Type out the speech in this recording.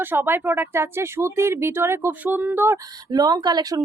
সবাই প্রোডাক্ট চাচ্ছে সুতির ভিতরে খুব সুন্দর লং কালেকশন।